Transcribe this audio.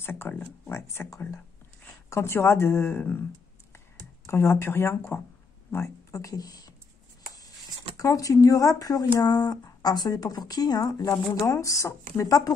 Ça colle. Ouais, ça colle. Quand il y aura de... Quand il n'y aura plus rien, quoi. Ouais, ok. Quand il n'y aura plus rien. Alors, ça dépend pour qui, hein. L'abondance, mais pas pour